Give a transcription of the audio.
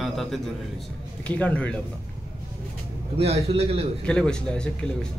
তাতে ধৰি লৈছে। কি কাৰণ ধৰিলে আপোনাক? তুমি ICUলৈ কেলৈ গৈছিলা? কেলৈ গৈছিলে? ICUত কেলৈ গৈছিলে?